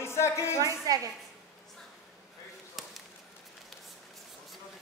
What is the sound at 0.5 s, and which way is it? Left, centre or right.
Speech, right.